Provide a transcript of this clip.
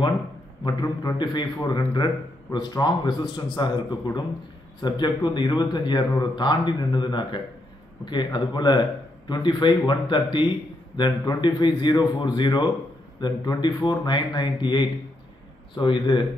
1 மற்றும் 25,400 ஒரு ஸ்ட்ராங் ரெசிஸ்டன்ஸாக இருக்கக்கூடும். சப்ஜெக்ட் டு இந்த 25,200 தாண்டி நின்றுதுனாக்க. ஓகே, அதுபோல் 25,130, then 25,040, then 24,998. So இது.